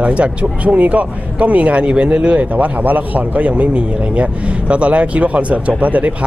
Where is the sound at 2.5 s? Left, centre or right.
Right.